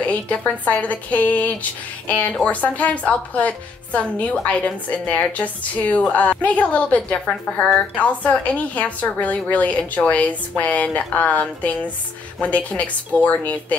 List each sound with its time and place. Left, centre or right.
0.0 s a woman's voice: centre